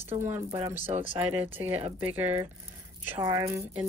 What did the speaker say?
The one, but I'm so excited to get a bigger charm in.